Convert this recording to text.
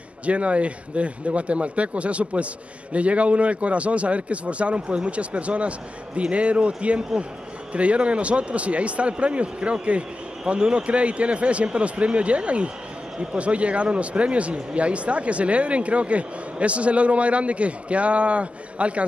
Llena de guatemaltecos, eso pues le llega a uno del corazón saber que esforzaron pues muchas personas, dinero, tiempo, creyeron en nosotros y ahí está el premio. Creo que cuando uno cree y tiene fe siempre los premios llegan y pues hoy llegaron los premios y ahí está, que celebren. Creo que ese es el logro más grande que ha alcanzado.